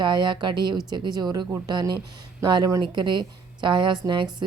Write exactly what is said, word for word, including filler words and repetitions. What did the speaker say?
ചായ, കടി, ഉച്ചയ്ക്ക് ചോറ് കൂട്ടാൻ, നാല് മണിക്കൊരു ചായ, സ്നാക്സ്.